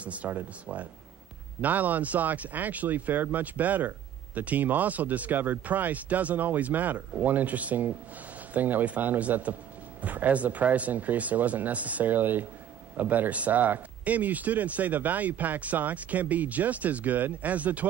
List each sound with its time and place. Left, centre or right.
0.0 s speech: right
1.6 s speech: right